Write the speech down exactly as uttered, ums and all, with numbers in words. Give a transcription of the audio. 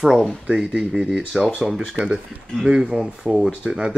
From the D V D itself, so I'm just going to move on forwards to it now.